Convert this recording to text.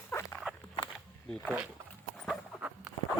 Dito.